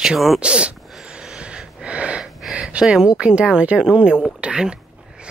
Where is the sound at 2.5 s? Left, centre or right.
Centre.